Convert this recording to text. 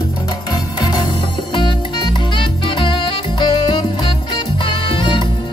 (no speech)